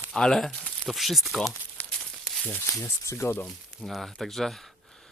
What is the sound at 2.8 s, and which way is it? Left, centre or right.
Speech, left.